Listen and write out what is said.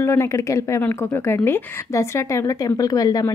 ఎక్కడికి వెళ్ళిపోయామనుకోకండి, దసరా టైంలో టెంపుల్కి వెళ్దామని.